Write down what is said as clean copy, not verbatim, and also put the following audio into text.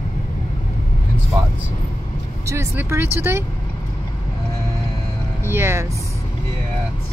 In spots. Too slippery today? Yes. Yeah.